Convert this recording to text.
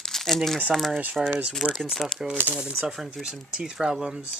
Ending the summer as far as work and stuff goes, and I've been suffering through some teeth problems.